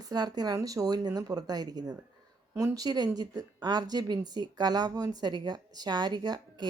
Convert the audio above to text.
മത്സരാർത്ഥികളാണ് ഷോയിൽ നിന്നും പുറത്തായിരിക്കുന്നത്. Munshi Ranjith, RJ Binsi, Kalabhavan Sarika, Sharika K.